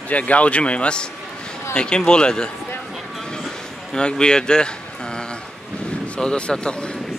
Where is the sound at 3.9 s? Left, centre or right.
Centre.